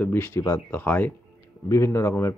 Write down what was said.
বৃষ্টিপাত হয়, বিভিন্ন রকমের।